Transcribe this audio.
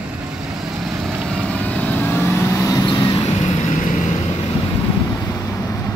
(no speech)